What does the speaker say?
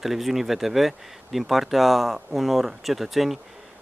Televiziunii VTV din partea unor cetățeni.